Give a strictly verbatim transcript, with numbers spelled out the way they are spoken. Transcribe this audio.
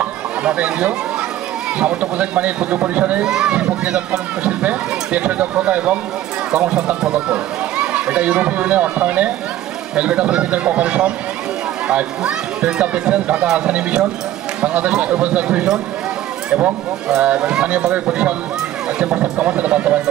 আমরা একটা এনজিও। সামর্থ্য প্রজেক্ট মানে ক্ষুদ্র পরিসরে শিল্প ক্রিয়াজাতকরণ শিল্পে টেকসই দক্ষতা এবং কর্মসংস্থান প্রকল্প। এটা ইউরোপীয় ইউনিয়নের অর্থায়নে হেলভেটাস ওয়েফিদের কোঅপারেশন আর trade cup exchange, Dhaka Ahsani mission, Bangladesh agro association এবং স্থানীয়ভাবে বরিশাল chambers of commerce এটা বাস্তবায়ন।